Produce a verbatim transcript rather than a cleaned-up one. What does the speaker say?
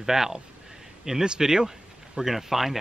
Valve? In this video, we're gonna find out.